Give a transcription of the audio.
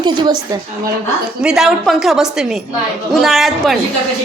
पंख्याची बसते, विदाऊट पंखा बसते मी उन्हाळ्यात पण.